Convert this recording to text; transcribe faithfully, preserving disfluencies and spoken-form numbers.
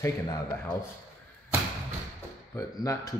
Taken out of the house, but not too.